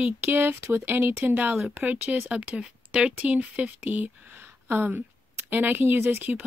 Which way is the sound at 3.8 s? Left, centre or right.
Right.